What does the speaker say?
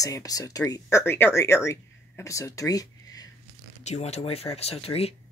Say episode 3. Episode 3? Do you want to wait for episode 3?